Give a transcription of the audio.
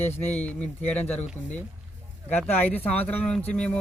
చేసినవి మేము తీయడం జరుగుతుంది. గత 5 సంవత్సరాల నుంచి మేము.